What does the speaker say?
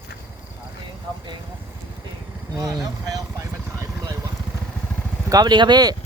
หาเองทำเองครับเอง แล้วใครเอาไฟมาฉายทำอะไรวะ ก๊อฟสวัสดีครับพี่